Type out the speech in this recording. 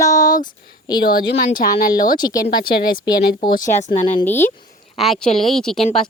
Vlogs. ఈరోజు మన ఛానల్లో చికెన్ పచ్చడి రెసిపీ అనేది పోస్ట్ చేస్తున్నానండి. యాక్చువల్గా ఈ చికెన్